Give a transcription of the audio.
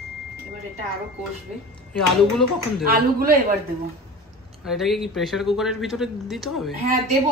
এবার এটা আরো কষবে। এই আলুগুলো কখন দেবে? আলুগুলো এবার দেবো। আর এটাকে কি প্রেসার কুকারের ভিতরে দিতে হবে? হ্যাঁ দেবো।